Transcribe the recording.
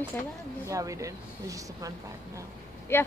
We say that? Yeah, we did. It's just a fun fact now. Yeah.